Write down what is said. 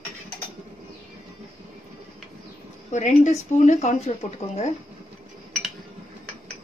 ஒரு 2 spoon cornflour போட்டுக்கோங்க.